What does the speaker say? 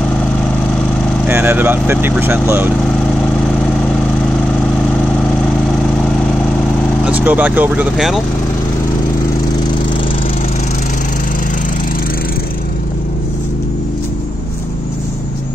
And at about 50% load. Let's go back over to the panel.